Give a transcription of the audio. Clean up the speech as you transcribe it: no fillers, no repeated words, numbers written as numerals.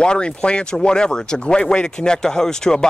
Watering plants or whatever. It's a great way to connect a hose to a bucket.